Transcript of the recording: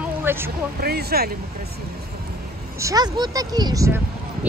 Улочку. Проезжали мы красиво. Сейчас будут такие же.